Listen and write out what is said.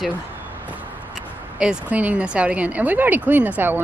Is cleaning this out again. And we've already cleaned this out once.